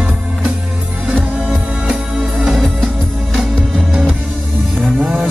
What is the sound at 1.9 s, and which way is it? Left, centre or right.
Music, centre.